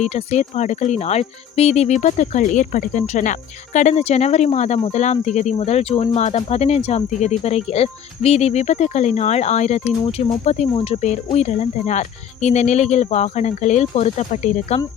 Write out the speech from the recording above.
உள்ளிட்ட செயற்பாடுகளினால் வீதி விபத்துக்கள் ஏற்படுகின்றன. கடந்த ஜனவரி மாதம் 1ஆம் திகதி முதல் ஜூன் மாதம் 15ஆம் திகதி வரையில் வீதி விபத்துகளினால் 1133 பேர் உயிரிழந்தனர். இந்த நிலையில் வாகனங்களில் பொருத்தப்பட்டிருக்கும்